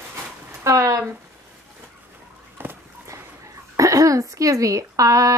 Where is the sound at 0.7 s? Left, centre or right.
Right.